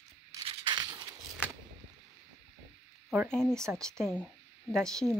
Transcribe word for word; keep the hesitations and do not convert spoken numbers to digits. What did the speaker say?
Or any such thing, that she.